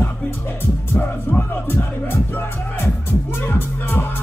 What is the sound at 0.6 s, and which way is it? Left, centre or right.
Speech, left.